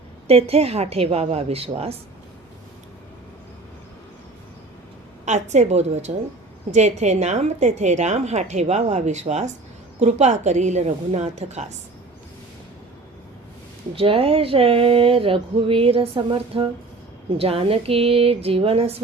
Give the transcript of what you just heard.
तेथे हा ठेवावा विश्वास. आजचे बोधवचन: जेथे नाम तेथे राम हा ठेवावा विश्वास, कृपा करील रघुनाथ खास. जय जय रघुवीर समर्थ. जानकी जीवन.